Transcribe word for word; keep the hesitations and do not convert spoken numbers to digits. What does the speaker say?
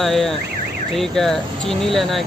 आए हैं, ठीक है, चीनी लेना है।